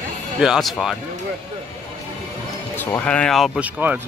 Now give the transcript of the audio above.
Yeah, that's fine. So we're heading out of Busch Gardens.